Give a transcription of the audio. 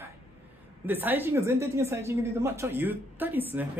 で、サイジング、全体的なサイジングで言うと、まあ、ちょっとゆったりですね。